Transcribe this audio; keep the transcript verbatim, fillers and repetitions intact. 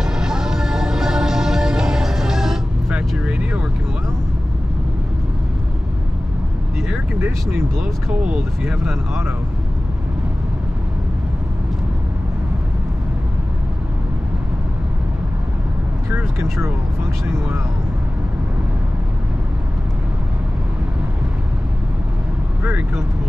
Factory radio working well. The air conditioning blows cold if you have it on auto. Cruise control functioning well. Very comfortable.